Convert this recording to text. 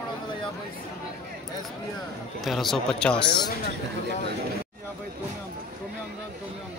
1350. 50, 900, 900, 900.